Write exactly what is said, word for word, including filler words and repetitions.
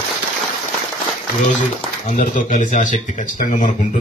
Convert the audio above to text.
ఈరోజు అందరితో కలిసి ఆ శక్తి ఖచ్చితంగా మనకు ఉంటుంది.